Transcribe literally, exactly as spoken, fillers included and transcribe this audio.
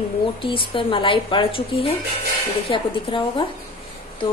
मोटी इस पर मलाई पड़ चुकी है, देखिए आपको दिख रहा होगा। तो।